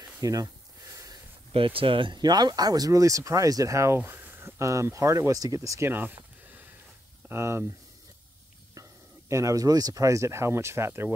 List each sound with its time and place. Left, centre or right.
0.0 s snake: right
0.9 s a sound: right
1.6 s speech: right
5.9 s a sound: right
7.2 s speech: right
9.3 s speech: right